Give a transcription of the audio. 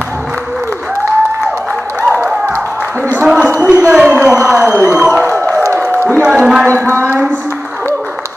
Thank you so much, Cleveland, Ohio. We are the Mighty Pines.